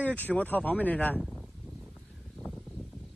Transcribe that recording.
有吃我讨方便的噻。